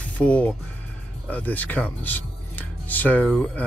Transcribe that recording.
Before this comes. So.